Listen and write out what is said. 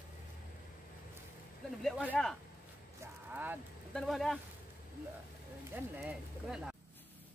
Lah, baliak wah dia. Jan. Entan wah dia. Jan leh, kuat lah.